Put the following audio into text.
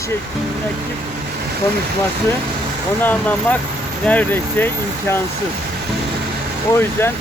Şeklindeki konuşması, onu anlamak neredeyse imkansız. O yüzden.